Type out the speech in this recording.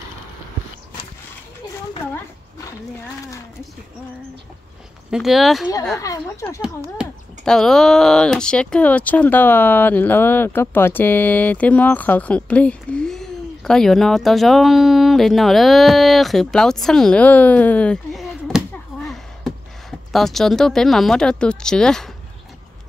Được chưa? Tao lo sẽ cứ chân tao thì lo có bỏ chơi tới mò khỏi không pli có yếu nó tao rong lên nó đấy khử bao săng rồi tao chọn tôi bên mà mất đâu tôi chữa.